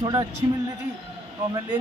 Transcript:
थोड़ा अच्छी मिल रही थी तो हमें ले।